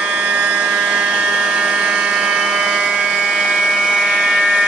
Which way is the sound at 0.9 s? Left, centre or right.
Centre.